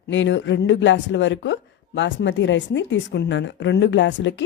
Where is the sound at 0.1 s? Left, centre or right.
Left.